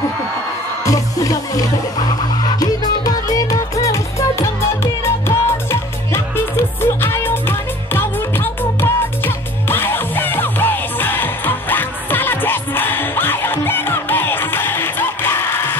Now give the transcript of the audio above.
कस्तो जङ्गल छ। किनभने नखाओस् न जङ्गलतिर खर्च, राति सुसु आयो भने गाउँ उठाउनु पर्छ। आयो तेरो।